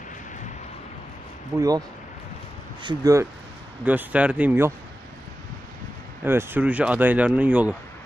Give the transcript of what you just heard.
Bu yol, şu gösterdiğim yol, evet, sürücü adaylarının yolu.